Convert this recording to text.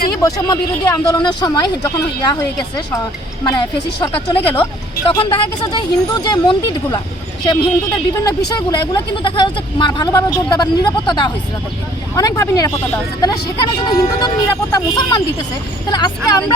বৈষম্য বিরোধী আন্দোলনের সময় যখন ইয়া হয়ে গেছে, মানে ফেসিস্ট সরকার চলে গেল, তখন দেখা গেছে যে হিন্দু যে মন্দিরগুলা, সে হিন্দুদের বিভিন্ন বিষয়গুলো, এগুলো কিন্তু দেখা যাচ্ছে ভালোভাবে জোর দেওয়ার নিরাপত্তা দেওয়া হয়েছে তাদেরকে, অনেকভাবে নিরাপত্তা দেওয়া হয়েছে। তাহলে সেখানে যদি হিন্দুদের নিরাপত্তা মুসলমান দিতেছে, তাহলে আজকে আমরা